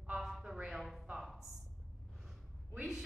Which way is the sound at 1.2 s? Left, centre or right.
Centre.